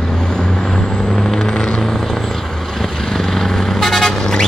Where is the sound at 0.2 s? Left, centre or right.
Centre.